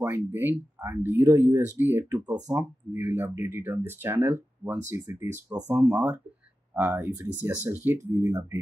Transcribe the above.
Point gain. And EURUSD yet to perform. We will update it on this channel. Once if it is perform or if it is SL hit, we will update.